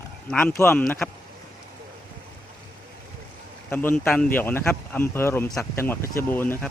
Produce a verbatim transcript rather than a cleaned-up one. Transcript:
น้ำท่วมนะครับ ตำบลตาลเดี่ยวนะครับอำเภอหล่มสักจังหวัดเพชรบูรณ์นะครับ